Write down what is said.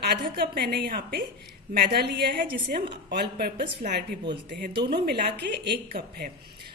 आधा कप मैंने यहाँ पे मैदा लिया है, जिसे हम all purpose flour भी बोलते हैं। दोनों मिला के 1 कप है।